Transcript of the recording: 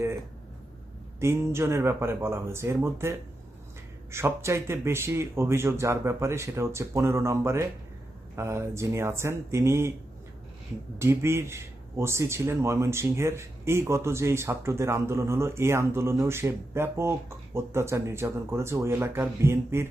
তিনজনের ব্যাপারে বলা হয়েছে। এর মধ্যে সবচাইতে বেশি অভিযোগ যার ব্যাপারে সেটা হচ্ছে 15 নম্বরে যিনি আছেন, তিনি ডিবির ওসি ছিলেন ময়মনসিংহের। এই গত যে ছাত্রদের আন্দোলন হলো, এই আন্দোলনেও সে ব্যাপক অত্যাচার নির্যাতন করেছে। ওই এলাকার বিএনপির।